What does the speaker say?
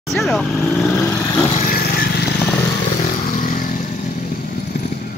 Alors.